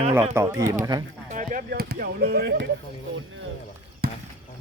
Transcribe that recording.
รอต่อทีมนะคะ ไปแป๊บเดียวเขียวเลย